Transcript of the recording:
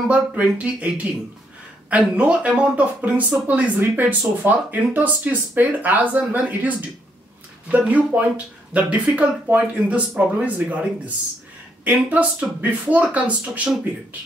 2018 and no amount of principal is repaid so far. Interest is paid as and when it is due. The new point, the difficult point in this problem is regarding this. Interest before construction period.